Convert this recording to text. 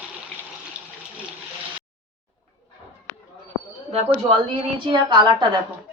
দেখো জল দিয়ে দিয়েছি, আর কালারটা দেখো।